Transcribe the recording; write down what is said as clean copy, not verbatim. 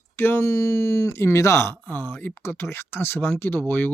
변입니다. 잎 끝으로 약간 서반기도 보이고.